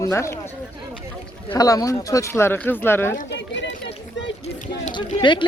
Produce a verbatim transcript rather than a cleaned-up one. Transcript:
Bunlar. Halamın çocukları, kızları. Bekle.